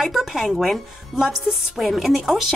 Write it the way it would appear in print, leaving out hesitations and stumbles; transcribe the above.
Piper Penguin loves to swim in the ocean.